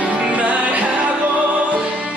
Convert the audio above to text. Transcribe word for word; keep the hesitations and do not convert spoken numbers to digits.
말하고.